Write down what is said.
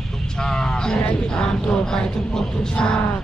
ทุกชาติ และติดตามตัวไปทุกภพทุกชาติ